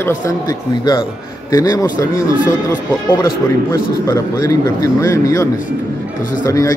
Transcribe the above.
Bastante cuidado. Tenemos también nosotros obras por impuestos para poder invertir 9 millones. Entonces también hay